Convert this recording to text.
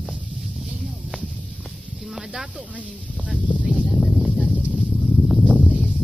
Yung mga dato man.